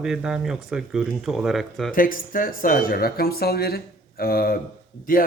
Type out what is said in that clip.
Veriler mi yoksa görüntü olarak da? Text'te sadece rakamsal veri. Diğer